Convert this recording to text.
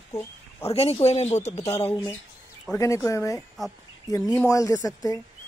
आपको organic way में बता रहा हूँ मैं। ऑर्गेनिक वे में आप ये नीम ऑयल दे सकते हैं।